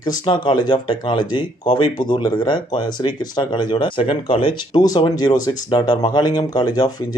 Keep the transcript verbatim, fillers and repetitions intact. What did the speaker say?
Krishna college of technology Kovai புதூரில் இருக்கிற கொ- ஸ்ரீ கிருஷ்ணா காலேஜோட second college. Two seven zero six Doctor Mahalingam College of.